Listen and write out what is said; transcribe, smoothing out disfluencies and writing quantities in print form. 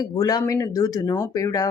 ગુલામીનું દૂધ ન પીવડાવવા.